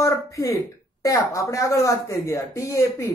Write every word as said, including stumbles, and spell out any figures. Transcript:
Feet tap, આપણે આગળ વાત કરી ગયા, ટીએપી.